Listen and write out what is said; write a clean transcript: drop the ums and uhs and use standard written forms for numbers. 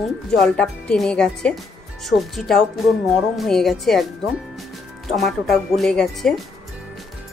জলটা টেনে গেছে, সবজিটাও পুরো নরম হয়ে গেছে একদম, টমাটোটাও গলে গেছে।